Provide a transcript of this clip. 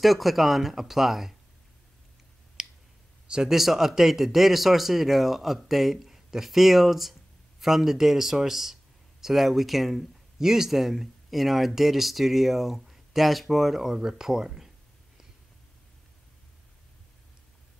Still click on Apply. So this will update the data sources, it'll update the fields from the data source so that we can use them in our DataStudio dashboard or report.